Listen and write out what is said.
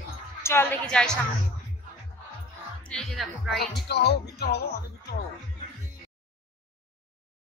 চল দেখি যাই সামনে। এই যে দেখো ব্রাইড।